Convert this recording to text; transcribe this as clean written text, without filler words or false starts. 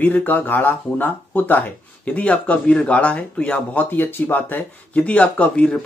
वीर्य का गाढ़ा होना होता है। यदि आपका वीर्य गाढ़ा है तो यह बहुत ही अच्छी बात है। यदि आपका वीर्य